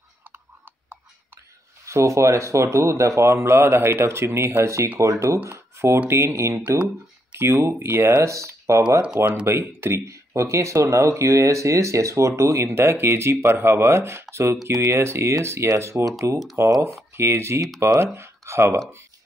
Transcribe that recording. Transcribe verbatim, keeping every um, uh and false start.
So for S O two, the formula, the height of chimney H equal to fourteen into Q S power one by three. Okay, so now Q S is S O two in the kg per hour. So Q S is S O two of kg per hour.